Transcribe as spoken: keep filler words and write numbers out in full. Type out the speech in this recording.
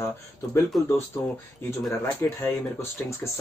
तो बिल्कुल दोस्तों, ये जो मेरा रैकेट है ये मेरे को स्ट्रिंग्स के।